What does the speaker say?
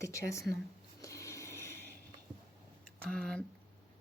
Чесно.